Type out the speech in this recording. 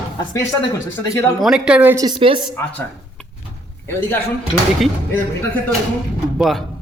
আর স্পেসটা দেখুন, স্পেসটা দেখিয়ে দাও। অনেকটাই রয়েছে স্পেস। আচ্ছা, এবার এদিকে আসুন। দেখি। এই দেখুন, এটার ক্ষেত্রে দেখুন। বাহ।